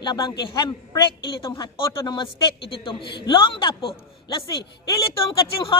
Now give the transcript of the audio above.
Labang ke hemprek ilitum aphan autonomous state ilitum longdappo. Lasi ilitum kachinghon.